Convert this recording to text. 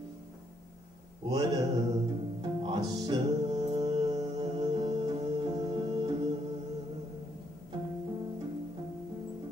ولا عالشام.